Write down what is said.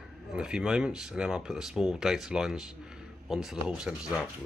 In a few moments, and then I'll put the small data lines onto the Hall sensors afterwards.